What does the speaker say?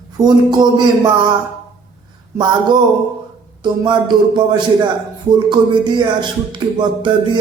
ফুলকপি মা, মা গো, তোমার দূরপ্রবাসীরা ফুলকপি দিয়ে আর শুটকি ভর্তা দিয়ে।